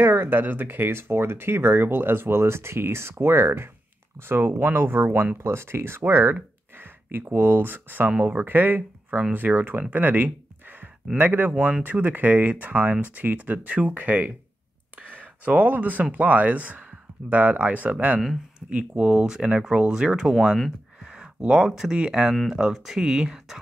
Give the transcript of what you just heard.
There, that is the case for the t variable as well as t squared. So 1 over 1 plus t squared equals sum over k from 0 to infinity, negative 1 to the k times t to the 2k. So all of this implies that I sub n equals integral 0 to 1 log to the n of t